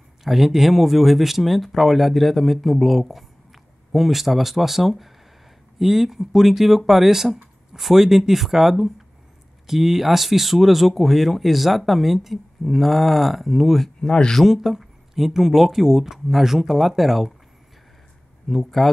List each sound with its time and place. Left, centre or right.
0.2 s speech: centre
14.0 s speech: centre
14.4 s speech: centre
18.5 s speech: centre